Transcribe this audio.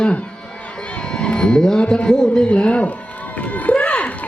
เรือทั้งคู่นิ่งแล้ว